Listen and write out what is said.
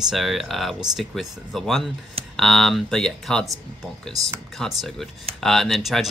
So we'll stick with the one. But yeah, card's bonkers. Card's so good. And then